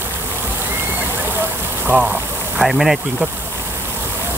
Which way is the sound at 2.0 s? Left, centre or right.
Centre.